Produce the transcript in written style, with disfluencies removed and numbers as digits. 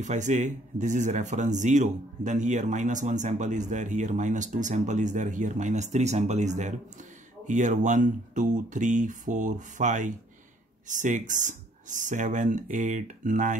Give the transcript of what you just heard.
If I say this is reference 0, then here -1 sample is there, here -2 sample is there, here -3 sample is there, here 1, 2, 3, 4, 5, 6, 7, 8, 9.